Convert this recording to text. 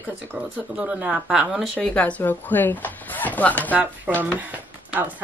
Because the girl took a little nap, but I want to show you guys real quick what I got from outside.